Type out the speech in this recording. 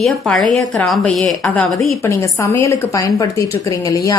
பழைய கிராம்பையே, அதாவது இப்ப நீங்க சமையலுக்கு பயன்படுத்திட்டு இருக்கிறீங்க இல்லையா,